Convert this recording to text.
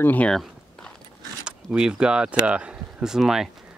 In here, we've got, this is my